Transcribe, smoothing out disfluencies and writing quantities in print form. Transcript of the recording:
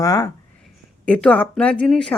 মা, এ তো আপনার জিনিস।